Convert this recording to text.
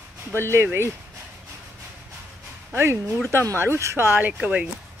بلے بھئی، آئی نور تاں مارو چھال اک واری۔